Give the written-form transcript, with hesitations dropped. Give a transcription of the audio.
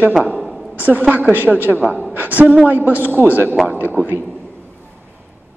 Ceva, să facă și el ceva, să nu aibă scuză, cu alte cuvinte.